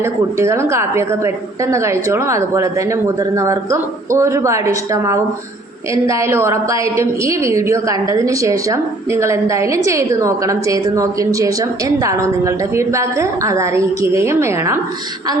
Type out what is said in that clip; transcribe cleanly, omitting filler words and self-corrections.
കുട്ടികളും കാപ്പിയൊക്കെ പെട്ടെന്ന് കഴിച്ചോളും. അതുപോലെ തന്നെ മുതിർന്നവർക്കും ഒരുപാട് ഇഷ്ടമാവും. എന്തായാലും ഉറപ്പായിട്ടും ഈ വീഡിയോ കണ്ടതിന് ശേഷം നിങ്ങൾ എന്തായാലും ചെയ്ത് നോക്കണം. ചെയ്ത് നോക്കിയതിന് ശേഷം എന്താണോ നിങ്ങളുടെ ഫീഡ്ബാക്ക് അത് അറിയിക്കുകയും വേണം.